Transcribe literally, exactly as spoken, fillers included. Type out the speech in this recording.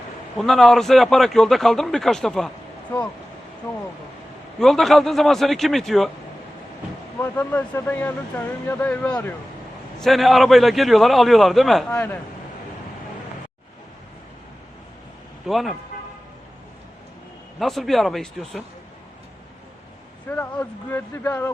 Bundan arıza yaparak yolda kaldın mı birkaç defa? Çok, çok oldu. Yolda kaldığın zaman seni kim itiyor? Vatandaşlardan yardım çağırıyorum ya da eve arıyorum. Seni arabayla geliyorlar, alıyorlar değil mi? Aynen. Doğan'ım, nasıl bir araba istiyorsun? Şöyle az kuvvetli bir araba.